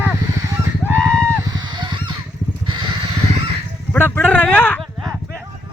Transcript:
ಬಿಡ ಬಿಡ ರವಿ.